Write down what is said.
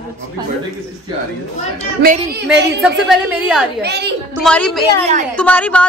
मेरी सबसे पहले मेरी आ रही है, तुम्हारी बात।